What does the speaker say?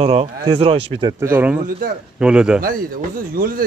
Tezroq ish bitadi, to'g'rimi? Yo'lida. Yo'lida. Nima deydi? O'zi yo'lida.